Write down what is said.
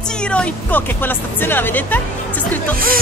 Ujiroikko, che è quella stazione, la vedete? C'è scritto.